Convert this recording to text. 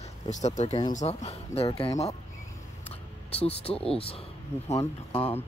They stepped their game up. Two stools. One.